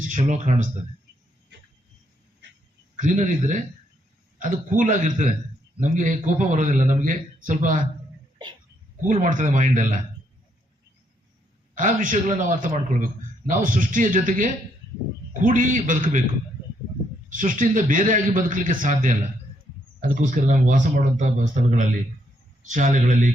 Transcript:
ಚಲೋ ಕಾಣಿಸ್ತದೆ. ಗ್ರೀನರಿ ಇದ್ದರೆ ಅದು ಕೂಲ್ ಆಗಿರ್ತದೆ, ನಮಗೆ ಕೋಪ ಬರೋದಿಲ್ಲ, ನಮಗೆ ಸ್ವಲ್ಪ ಕೂಲ್ ಮಾಡ್ತದೆ ಮೈಂಡ್ ಎಲ್ಲ. ಆ ವಿಷಯಗಳನ್ನ ನಾವು ಅರ್ಥ ಮಾಡ್ಕೊಳ್ಬೇಕು. ನಾವು ಸೃಷ್ಟಿಯ ಜೊತೆಗೆ ಕೂಡಿ ಬದುಕಬೇಕು, ಸೃಷ್ಟಿಯಿಂದ ಬೇರೆಯಾಗಿ ಬದುಕಲಿಕ್ಕೆ ಸಾಧ್ಯ ಇಲ್ಲ. ಅದಕ್ಕೋಸ್ಕರ ನಾವು ವಾಸ ಮಾಡುವಂಥ ಸ್ಥಳಗಳಲ್ಲಿ, ಶಾಲೆಗಳಲ್ಲಿ.